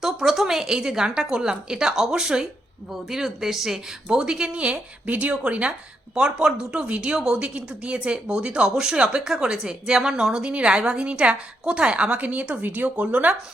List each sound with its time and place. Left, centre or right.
0.0 s a woman's voice: centre
4.2 s a woman's voice: centre
5.0 s a woman's voice: right